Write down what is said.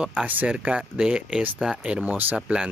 acerca de esta hermosa planta.